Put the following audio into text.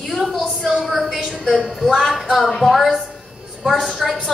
Beautiful silver fish with the black bar stripes.